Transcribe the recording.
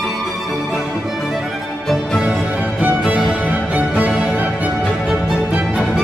(no speech)